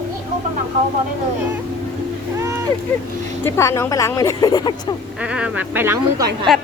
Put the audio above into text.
นี่ลูกกำลังเขาบอกได้เลย จะพาน้องไปล้างมือเลยอยากจะ มาไปล้างมือก่อนค่ะ ไป.